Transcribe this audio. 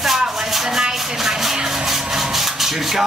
Saw was the knife in my hand. Cercavo.